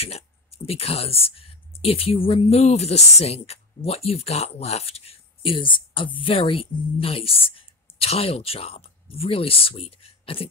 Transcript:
Because if you remove the sink, what you've got left is a very nice tile job. Really sweet. I think.